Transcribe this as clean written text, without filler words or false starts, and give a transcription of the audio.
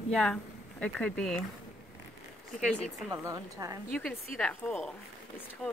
Yeah, it could be. Because you some alone time. You can see that hole. It's totally.